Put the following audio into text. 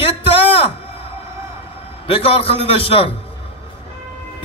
Ketdi. Bekor qildi shular.